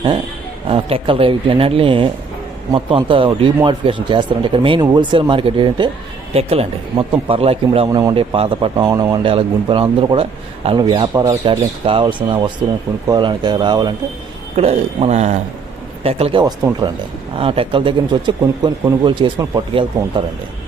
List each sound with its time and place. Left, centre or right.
0.7 s speech: right